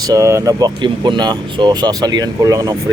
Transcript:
Na-vacuum ko na. So sasalinan ko lang ng